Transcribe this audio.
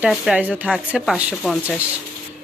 এটার প্রাইসও থাকছে 550।